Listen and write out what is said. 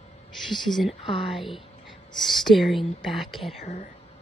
She sees an eye staring back at her.